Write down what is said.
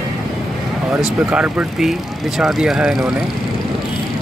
और इस पर कारपेट भी बिछा दिया है इन्होंने।